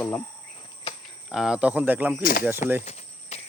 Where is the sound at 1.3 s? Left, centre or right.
Centre.